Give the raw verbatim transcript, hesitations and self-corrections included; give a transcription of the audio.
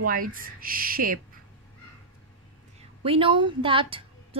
Provides shape. We know that.